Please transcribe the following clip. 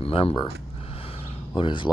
Remember what his